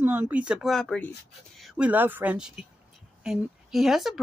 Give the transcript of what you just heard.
Long piece of property. We love Frenchie. And he has a